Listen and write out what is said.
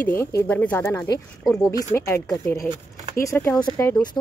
दें, एक बार में ज़्यादा ना दें, और वो भी इसमें ऐड करते रहे। तीसरा क्या हो सकता है दोस्तों?